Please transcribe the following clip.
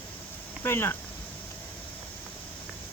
Very enak.